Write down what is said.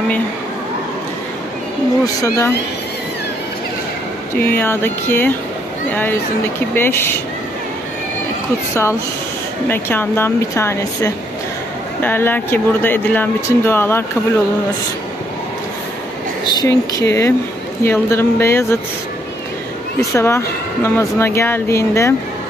Bursa'da dünyadaki, yeryüzündeki 5 kutsal mekandan bir tanesi. Derler ki burada edilen bütün dualar kabul olunur. Çünkü Yıldırım Beyazıt bir sabah namazına geldiğinde